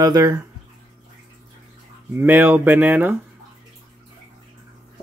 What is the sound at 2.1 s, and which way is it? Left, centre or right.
Speech, centre.